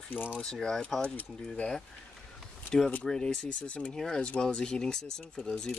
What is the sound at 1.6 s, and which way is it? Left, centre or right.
Speech, left.